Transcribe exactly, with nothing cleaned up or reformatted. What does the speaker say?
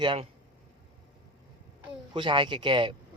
ทือง ผู้ชายแก่ๆ